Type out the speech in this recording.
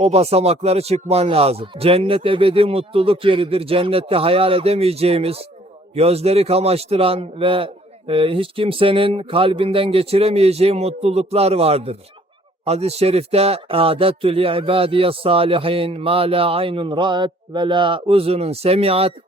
O basamakları çıkman lazım. Cennet ebedi mutluluk yeridir. Cennette hayal edemeyeceğimiz, gözleri kamaştıran ve hiç kimsenin kalbinden geçiremeyeceği mutluluklar vardır. Hadis-i şerifte "A'dettu li ibadiye salihin ma la aynun ra'at ve la uzunun semi'at."